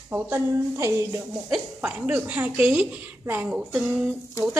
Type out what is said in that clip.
Ngũ tinh thì được một ít, khoảng được 2 kg, và ngũ tinh.